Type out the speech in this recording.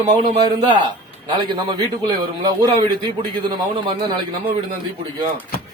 மௌனமா இருந்தா நாளைக்கு நம்ம வீட்டுக்குள்ளே வரும்ல. ஊரா வீடு தீ பிடிக்குதுன்னு மௌனமா இருந்தா நாளைக்கு நம்ம வீடு தான் தீ பிடிக்கும்.